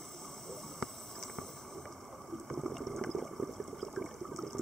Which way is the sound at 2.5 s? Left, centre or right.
Centre.